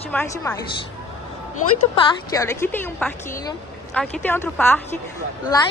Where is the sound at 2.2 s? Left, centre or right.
Centre.